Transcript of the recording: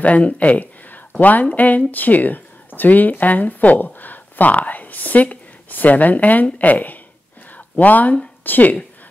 And 8. 1 and 2, 3 and 4, 5, 6, 7 and 8. 1, 2.